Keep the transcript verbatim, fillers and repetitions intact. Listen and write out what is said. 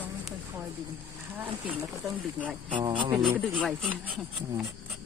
ค่อยๆดึง ถ้าอันปิ่นแล้วก็ต้องดึงไว้ อ๋อ มัน ปิ่นแล้วก็ดึงไว้ใช่ไหม อืม